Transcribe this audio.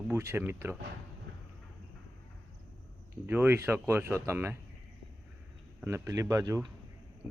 છે મિત્રો, જોઈ શકો છો તમે. અને પેલી બાજુ.